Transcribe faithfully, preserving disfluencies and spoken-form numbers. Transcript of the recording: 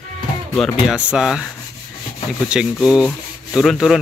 Luar biasa. Ini kucingku. Turun-turun.